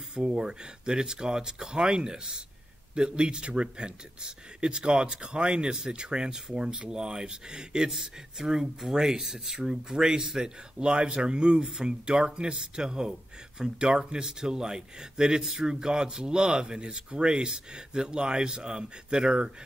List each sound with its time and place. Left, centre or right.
0.1 s speech: right
10.8 s speech: right
14.2 s speech: right